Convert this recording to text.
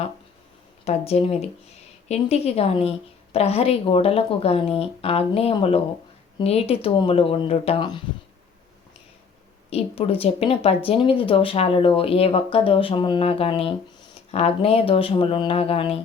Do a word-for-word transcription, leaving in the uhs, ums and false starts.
పద్దెనిమిది. ఇంటికి కానీ ప్రహరీ గోడలకు కానీ ఆగ్నేయములో నీటి తూములు ఉండుట. ఇప్పుడు చెప్పిన పద్దెనిమిది దోషాలలో ఏ ఒక్క దోషమున్నా కానీ, ఆగ్నేయ దోషములున్నా కానీ.